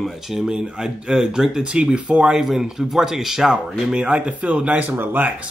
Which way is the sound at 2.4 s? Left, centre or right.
Centre.